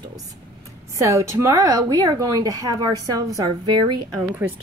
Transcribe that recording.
So tomorrow we are going to have ourselves our very own crystal.